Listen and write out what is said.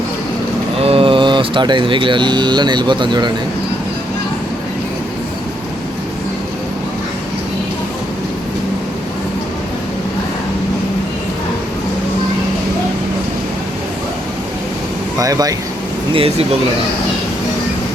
Start అయింది vehicle, ఎల్లని వెళ్ళిపోతాం చూడండి. బాయ్ బాయ్, అన్నీ ఏసీ బోగులు.